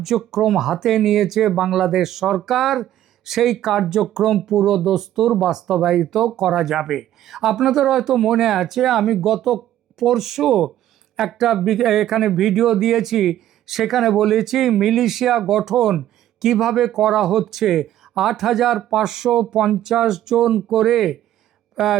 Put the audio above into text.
কার্যক্রম হাতে নিয়েছে বাংলাদেশ সরকার, সেই কার্যক্রম পুরো দস্তুর বাস্তবায়িত করা যাবে। আপনাদের হয়তো মনে আছে, আমি গত পরশু একটা এখানে ভিডিও দিয়েছি, সেখানে বলেছি মিলিশিয়া গঠন কিভাবে করা হচ্ছে। ৮,৫৫০ জন করে।